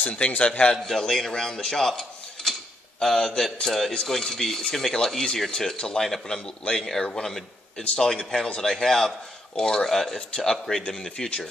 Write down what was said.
And things I've had laying around the shop that is going to make it a lot easier to line up when I'm laying or when I'm installing the panels that I have, or if to upgrade them in the future.